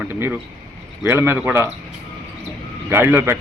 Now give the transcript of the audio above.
మీరు వీళ్ళ మీద కూడా గాడిలో.